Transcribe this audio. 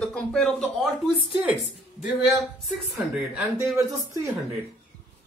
The compare of the all two states, they were 600 and they were just 300.